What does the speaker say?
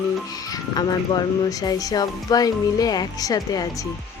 আমার বরমশাই সবাই মিলে একসাথে আছি।